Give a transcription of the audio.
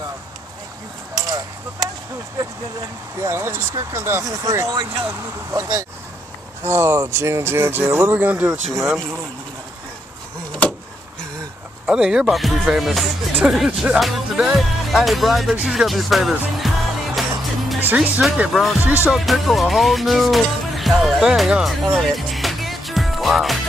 Thank you. All right. Yeah, don't let your skirt come down for free. Okay. Oh, Gina, Gina, Gina, what are we gonna do with you, man? I think you're about to be famous. After today, hey, Brian thinks she's gonna be famous. She shook it, bro. She showed Pickle a whole new thing, huh? Wow.